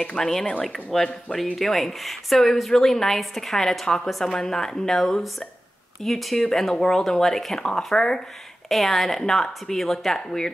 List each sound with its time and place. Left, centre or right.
0.2 s speech: centre